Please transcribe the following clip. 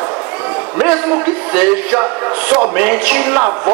Mesmo que seja somente na